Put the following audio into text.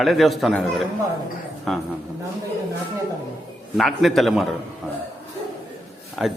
ಹಳೆ ದೇವಸ್ಥಾನ ಹಾಗಾದರೆ. ತುಂಬ ಹಳೆ. ಹಾಂ ಹಾಂ ನಮ್ಮದು ಇದು ನಾಲ್ಕನೇ ತಲೆಮಾರು. ನಾಲ್ಕನೇ ತಲೆಮಾರು. ಹಾಂ, ಆಯ್ತು.